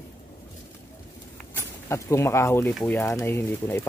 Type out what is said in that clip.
At kung makahuli po yan ay hindi ko na.